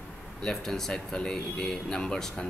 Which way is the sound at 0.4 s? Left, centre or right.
Centre.